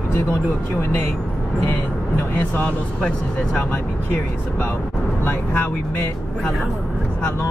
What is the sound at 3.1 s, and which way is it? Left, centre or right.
Speech, left.